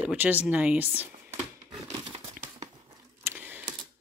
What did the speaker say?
which is nice.